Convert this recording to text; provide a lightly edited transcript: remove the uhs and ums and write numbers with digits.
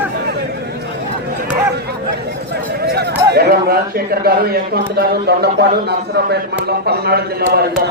ఎర్రం రాజశేఖర్ గారు, యశ్వంత్ గారు, దొండపాడు, నరసరావుపేట మండలం, పల్నాడు జిల్లా వారి.